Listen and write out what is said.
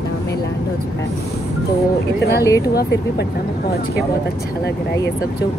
में लैंड हो चुका है। तो इतना लेट हुआ फिर भी पटना में पहुंच के बहुत अच्छा लग रहा है। ये सब जो।